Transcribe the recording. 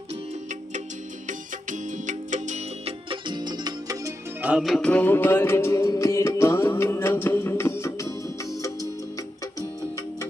আমি প্রবাল দ্বীপের পান্না হয়ে।